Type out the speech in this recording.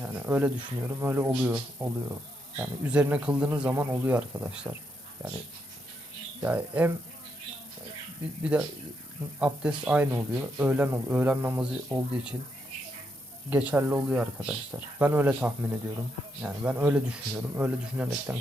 Yani öyle düşünüyorum. Öyle oluyor. Oluyor. Yani üzerine kıldığınız zaman oluyor arkadaşlar. Yani hem bir de abdest aynı oluyor. Öğlen namazı olduğu için geçerli oluyor arkadaşlar. Ben öyle tahmin ediyorum. Yani ben öyle düşünüyorum. Öyle düşünerekten.